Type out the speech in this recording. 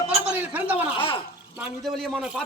பரம்பரையில் பிறந்தவனா நான் இது வழியமான.